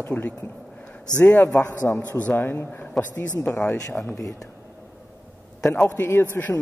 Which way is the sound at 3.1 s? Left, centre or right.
Left.